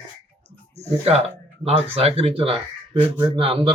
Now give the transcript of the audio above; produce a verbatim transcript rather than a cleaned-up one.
ఇంకా నాకు సహకరించిన పేరు పేరున అందరూ.